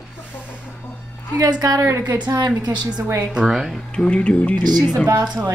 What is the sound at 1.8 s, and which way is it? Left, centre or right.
Speech, right.